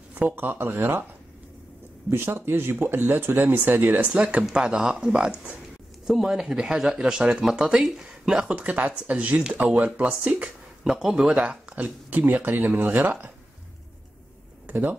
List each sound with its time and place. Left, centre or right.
0.1 s speech: right
2.0 s speech: right
4.1 s speech: right
7.4 s speech: centre; by 9.4 s right
9.4 s speech: right
10.8 s speech: centre
11.7 s speech: right
14.7 s speech: right